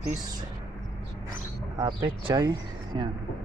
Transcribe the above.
Pechay. Yan.